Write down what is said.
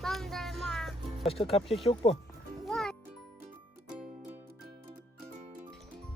Dondurma. Başka cupcake yok mu? Var.